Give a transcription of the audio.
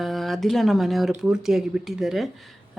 ಅದಿಲ್ಲ ನಮ್ಮ ಮನೆಯವರು ಪೂರ್ತಿಯಾಗಿ ಬಿಟ್ಟಿದ್ದಾರೆ.